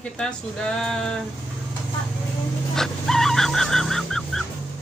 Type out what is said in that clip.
Kita sudah.